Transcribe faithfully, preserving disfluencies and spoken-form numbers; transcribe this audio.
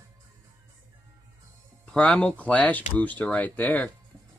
Primal Clash booster right there.